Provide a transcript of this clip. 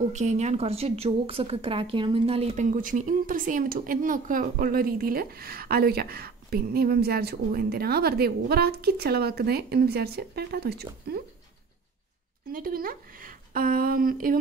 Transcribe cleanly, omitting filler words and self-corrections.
Okay, ഞാൻ കുറച്ച് jokes ഒക്കെ ക്രാക്ക് ചെയ്യണം, എന്നാലേ ഈ പെൺകൊച്ചിനെ ഇമ്പ്രസ് ചെയ്യാൻ പറ്റൂ എന്നൊക്കെ ഉള്ള രീതിയിൽ ആലോചിക്കുക. പിന്നെ ഇവൻ വിചാരിച്ചു, ഓ എന്തിനാ വെറുതെ ഓവറാക്കി ചിലവാക്കുന്നത് എന്ന് വിചാരിച്ച് വേണ്ടാന്ന് വെച്ചു. എന്നിട്ട് പിന്നെ ഇവൻ